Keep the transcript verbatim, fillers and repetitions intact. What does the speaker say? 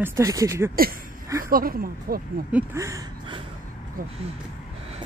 Sesler geliyor. Korkma korkma. Korkma.